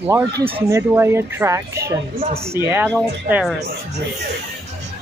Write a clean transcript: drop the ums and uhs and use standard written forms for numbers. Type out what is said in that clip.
Largest Midway attraction, the Seattle Ferris Wheel.